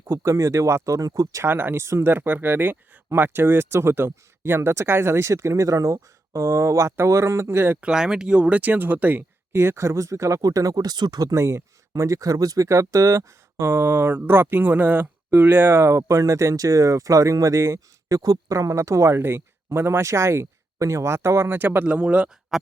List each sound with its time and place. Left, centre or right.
0.0 s speech: right
0.9 s speech: right
1.5 s speech: right
7.8 s speech: centre
9.5 s speech: right
11.3 s speech: right
15.8 s speech: right
18.2 s speech: right
19.2 s speech: right
21.8 s speech: centre